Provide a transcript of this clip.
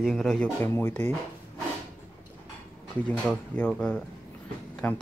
យើងរើសយកតែមួយទេគឺយើងរើសយកកម្ម។